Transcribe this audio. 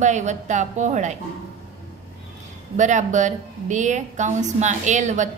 લંબાઈ વત્તા પહોળાઈ બરાબર બે કૌંસમાં એલ.